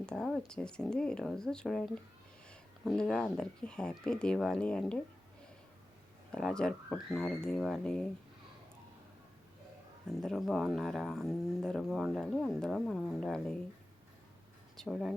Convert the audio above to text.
వచ్చేసింది ఈరోజు. చూడండి, ముందుగా అందరికీ హ్యాపీ దీవాలి అండి. ఎలా జరుపుకుంటున్నారు దీవాలి? అందరూ బాగున్నారా? అందరూ బాగుండాలి, అందరూ మనం ఉండాలి. చూడండి.